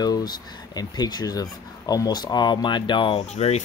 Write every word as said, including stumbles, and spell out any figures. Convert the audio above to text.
And pictures of almost all my dogs. Very